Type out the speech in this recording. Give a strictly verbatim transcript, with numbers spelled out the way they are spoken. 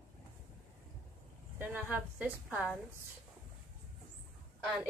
Then I have this pants, and